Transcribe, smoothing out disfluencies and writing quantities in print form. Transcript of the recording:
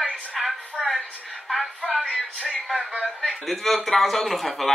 Dit wil ik trouwens ook nog even.